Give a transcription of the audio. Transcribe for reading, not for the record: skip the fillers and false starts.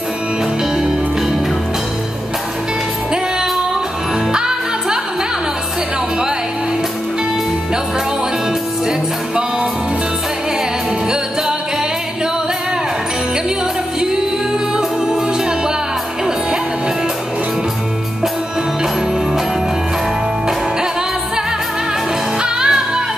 Now, I'm not talking about no sitting on bike, no throwing sticks and bones and saying good dog ain't no there. Community fusion, why, it was heavenly. And I said, I'm gonna